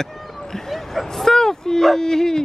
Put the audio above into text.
Sophie!